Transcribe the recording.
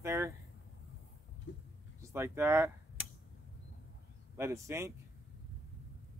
There, just like that. Let it sink.